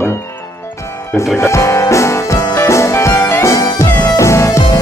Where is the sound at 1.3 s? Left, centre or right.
Left.